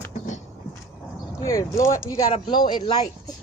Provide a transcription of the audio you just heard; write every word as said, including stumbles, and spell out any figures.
Here, blow it. You gotta blow it light.